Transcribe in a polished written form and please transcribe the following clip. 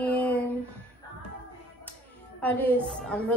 And I'm really